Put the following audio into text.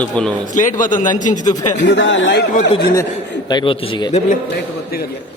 ಉಪ್ಪುನು. Slate ಬತ್ತೊಂದು ಅಂಚಿಂಚು ತುಪ್ಪೆ. Light ಬತ್ತು ಜಿಂದೆ. Light ಬತ್ತುಜಿಗೆ. Light.